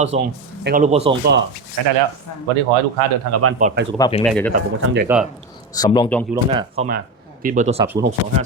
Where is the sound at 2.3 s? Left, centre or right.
Left.